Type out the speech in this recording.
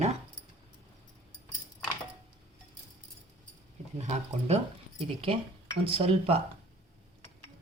ಇದನ್ನು ಹಾಕ್ಕೊಂಡು ಇದಕ್ಕೆ ಒಂದು ಸ್ವಲ್ಪ.